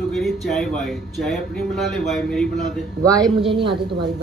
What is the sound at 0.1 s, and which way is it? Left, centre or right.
A man's voice, centre.